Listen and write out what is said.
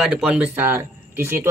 Ada pohon besar. Di situ.